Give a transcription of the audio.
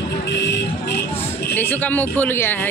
रिशु का मुंह फूल गया है।